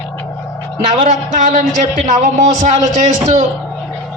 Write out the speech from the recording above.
నవరత్నాలని చెప్పి నవమోసాలు చేస్తూ.